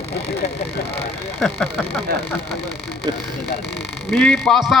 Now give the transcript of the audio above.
मी 5-6.